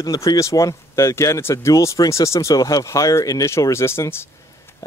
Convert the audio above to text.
Than the previous one. That again, it's a dual spring system, so it'll have higher initial resistance.